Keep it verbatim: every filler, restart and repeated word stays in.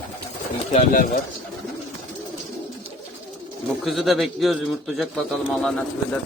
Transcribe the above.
Hünkârlar var. Bu kızı da bekliyoruz, yumurtlayacak bakalım Allah nasip eder.